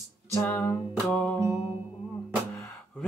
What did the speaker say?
ちゃんと。